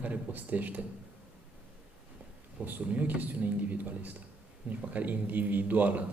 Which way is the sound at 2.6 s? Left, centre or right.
Right.